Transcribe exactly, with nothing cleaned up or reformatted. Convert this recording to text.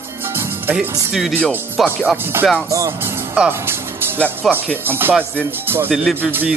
I hit the studio, fuck it up and bounce. Uh, uh like fuck it, I'm buzzing. Deliveries.